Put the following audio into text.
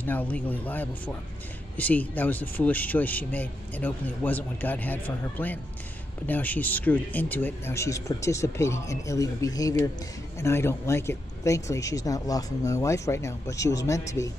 Now legally liable for. You see, that was the foolish choice she made, and openly it wasn't what God had for her plan. But now she's screwed into it. Now she's participating in illegal behavior, and I don't like it. Thankfully, she's not lawfully my wife right now, but she was meant to be.